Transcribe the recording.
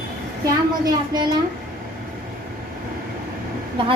त्यामध्ये आपल्याला.